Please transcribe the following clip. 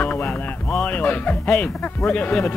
Know about that. Well, anyway, hey, we have a